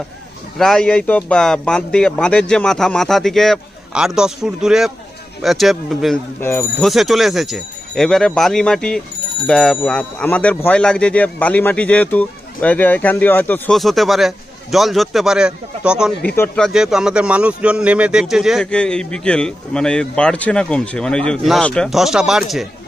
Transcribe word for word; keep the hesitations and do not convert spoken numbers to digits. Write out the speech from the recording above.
প্রায় এই তো বাঁধ দিয়ে বাঁধের যে মাথা মাথা থেকে আট দশ ফুট দূরে হচ্ছে ধসে চলে এসেছে। এবারে বালি মাটি, আমাদের ভয় লাগছে যে বালি মাটি যেহেতু এখান দিয়ে হয়তো শোষ হতে পারে, জল ঝরতে পারে, তখন ভিতরটা যেহেতু আমাদের মানুষজন নেমে দেখছে যে থেকে এই বিকেল মানে বাড়ছে না কমছে, মানে এই যে না ধসটা বাড়ছে।